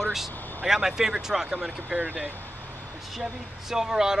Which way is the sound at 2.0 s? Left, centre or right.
Right.